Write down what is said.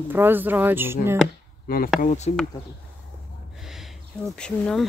Прозрачная. Но она в колодце будет потом. В общем, нам